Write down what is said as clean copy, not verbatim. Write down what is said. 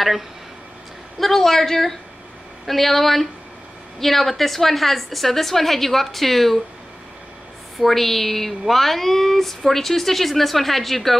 A little larger than the other one, you know, but this one has, so this one had you go up to 41, 42 stitches, and this one had you go